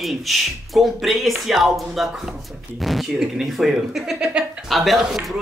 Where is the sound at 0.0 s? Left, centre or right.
Centre.